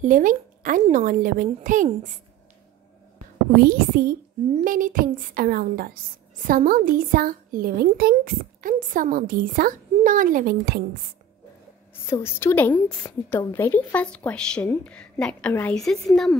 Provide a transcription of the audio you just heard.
Living and non-living things. We see many things around us. Some of these are living things and some of these are non-living things. So students, the very first question that arises in our